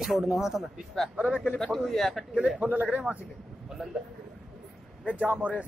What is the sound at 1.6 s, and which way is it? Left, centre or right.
Speech, centre.